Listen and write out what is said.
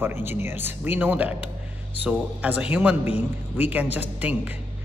For engineers. We know that. So as a human being, we can just think.